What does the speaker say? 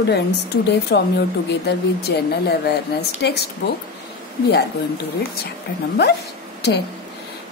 Students, today from your Together with General Awareness textbook, we are going to read chapter number 10.